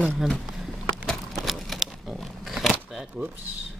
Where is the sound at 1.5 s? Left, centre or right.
Centre.